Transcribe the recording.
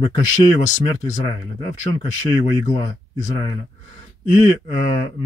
Кощеева смерть Израиля, да, в чем Кощеева игла Израиля. И